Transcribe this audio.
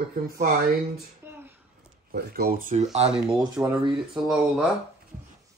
We can find. Let's go to animals. Do you want to read it to Lola?